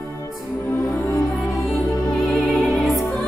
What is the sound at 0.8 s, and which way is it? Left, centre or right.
Music, left.